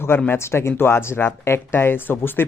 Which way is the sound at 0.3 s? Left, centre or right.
Left.